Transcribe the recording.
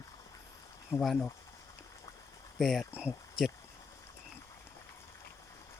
เมื่อวานออก867